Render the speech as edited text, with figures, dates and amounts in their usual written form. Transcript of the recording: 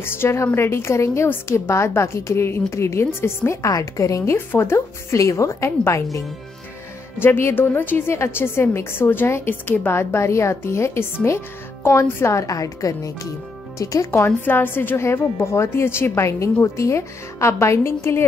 Mixture हम ready करेंगे, उसके बाद बाकी के इंग्रेडिएंट्स इसमें ऐड करेंगे for the flavour and binding. जब ये दोनों चीज़ें अच्छे से मिक्स हो जाएं, इसके बाद बारी आती है इसमें कॉर्नफ्लावर ऐड करने की। ठीक है, कॉर्नफ्लावर से जो है वो बहुत ही अच्छी बाइंडिंग होती है। आप बाइंडिंग के लिए